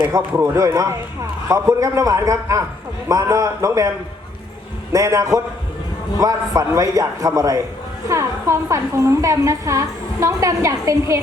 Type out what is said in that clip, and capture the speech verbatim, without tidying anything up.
ในครอบครัวด้วยเนาะขอบคุณครับน้ำหวานครับอ่ะมาเนาะน้องแบม ในอนาคต วาดฝันไว้อยากทำอะไร ค่ะ ความฝันของน้องแบมนะคะ น้องแบมอยากเป็นเภ